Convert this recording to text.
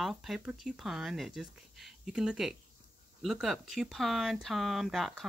Off paper coupon that just you can look up coupontom.com.